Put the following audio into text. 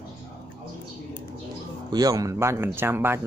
不用មិនបាច់មិនចាំបាច់។